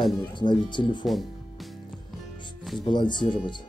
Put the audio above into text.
Установить телефон, сбалансировать.